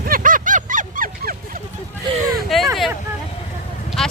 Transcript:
এই যে।